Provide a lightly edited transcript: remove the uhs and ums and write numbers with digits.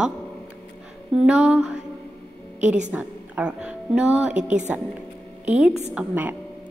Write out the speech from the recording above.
No, it is not. Or no, it isn't. It's a map.